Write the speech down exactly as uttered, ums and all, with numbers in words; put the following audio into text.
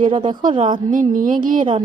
দেখো রাঁধুনি নিয়ে গিয়ে রান্না।